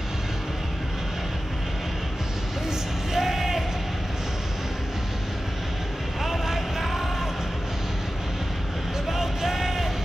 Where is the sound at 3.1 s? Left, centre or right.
Centre.